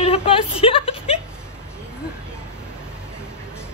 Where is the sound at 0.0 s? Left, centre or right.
Centre.